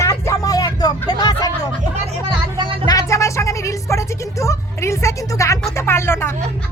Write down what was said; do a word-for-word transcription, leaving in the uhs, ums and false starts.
নাচ জামাই একদম ফেমাস একদম। নাচ জামাইয়ের সঙ্গে আমি রিলস করেছি, কিন্তু রিলসে কিন্তু গান করতে পারলো না।